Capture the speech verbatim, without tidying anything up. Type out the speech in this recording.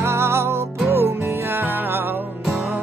Out, pull me out. No.